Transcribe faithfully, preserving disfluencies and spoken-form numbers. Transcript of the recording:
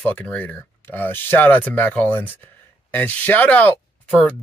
Fucking Raider. Uh, shout out to Mack Hollins. And shout out for